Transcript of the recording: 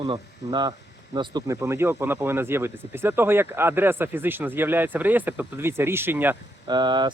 На наступний понеділок вона повинна з'явитися. Після того, як адреса фізично з'являється в реєстрі, тобто, дивіться, рішення.